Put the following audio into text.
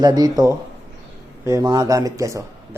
Dito, yung mga gamit guys oh.